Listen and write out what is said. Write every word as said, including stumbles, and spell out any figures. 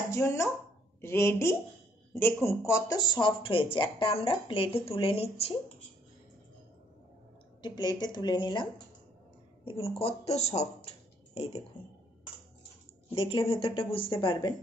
জন্য রেডি। দেখুন কত সফট হয়েছে। একটা আমরা প্লেটে তুলে নিচ্ছি, একটি প্লেটে তুলে নিলাম। দেখুন কত সফট, এই দেখুন, দেখলে ভেতরটা বুঝতে পারবেন।